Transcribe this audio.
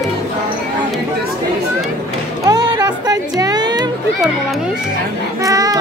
ও রাস্তায় জ্যাম, কি করবো মানুষ। হ্যাঁ।